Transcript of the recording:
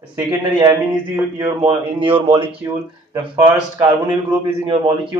Secondary amine is in your molecule, the first carbonyl group is in your molecule.